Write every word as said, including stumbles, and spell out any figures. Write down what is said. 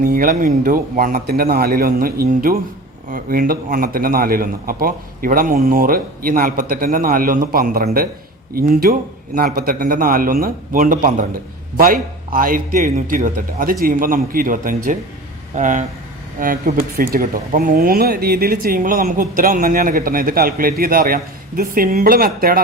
നീളം ഇൻറ്റു വണ്ണത്തിന്റെ നാലിലൊന്ന് ഇൻറ്റു വീണ്ടും വണ്ണത്തിന്റെ നാലിലൊന്ന്. അപ്പോൾ ഇവിടെ മുന്നൂറ്, ഈ നാൽപ്പത്തെട്ടിന്റെ നാലിലൊന്ന് പന്ത്രണ്ട്, ഇൻറ്റു നാൽപ്പത്തെട്ടിന്റെ നാലിലൊന്ന് വീണ്ടും പന്ത്രണ്ട്, ബൈ ആയിരത്തി എഴുന്നൂറ്റി ഇരുപത്തെട്ട്. അത് ചെയ്യുമ്പോൾ നമുക്ക് ഇരുപത്തഞ്ച് ക്യൂബിക് ഫീറ്റ് കിട്ടും. അപ്പോൾ മൂന്ന് രീതിയിൽ ചെയ്യുമ്പോൾ നമുക്ക് ഉത്തരം ഒന്ന് തന്നെയാണ് കിട്ടുന്നത്. ഇത് കാൽക്കുലേറ്റ് ചെയ്താൽ അറിയാം. ഇത് സിമ്പിൾ മെത്തേഡാണ്.